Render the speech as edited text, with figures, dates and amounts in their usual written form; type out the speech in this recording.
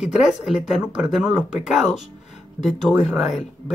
23, el Eterno perdona los pecados de todo Israel.